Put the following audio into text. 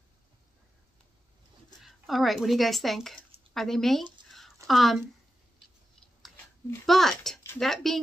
All right, what do you guys think? Are they me? But that being